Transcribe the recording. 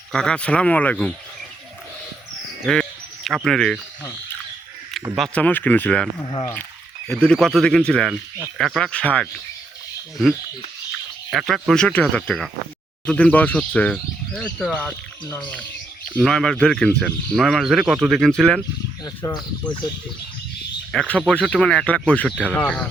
কাকা, সালাম আলাইকুম। এ আপনার বাচ্চা মাস কিনেছিলেন? হ্যাঁ। এ দুটি কত দিয়ে কিনছিলেন? 1,60,000। 1,65,000 টাকা। কতদিন বয়স হচ্ছে? এই তো 8-9 মাস। 9 মাস ধরে কিনছেন। 9 মাস ধরে কত দিয়ে কিনছিলেন? 165। 165 মানে 1,65,000 টাকা।